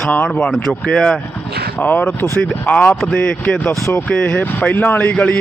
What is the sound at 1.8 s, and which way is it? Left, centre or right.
Speech, left.